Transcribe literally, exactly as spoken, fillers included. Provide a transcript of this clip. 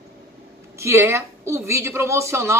Que é o vídeo promocional.